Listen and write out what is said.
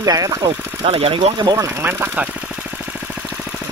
Ra nó tắt luôn. Đó là do nó quấn cái bố nó nặng máy nó tắt thôi.